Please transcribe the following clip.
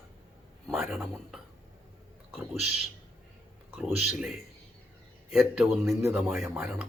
മരണമുണ്ട്. ക്രൂശിലെ ഏറ്റവും നിന്ദിതമായ മരണം.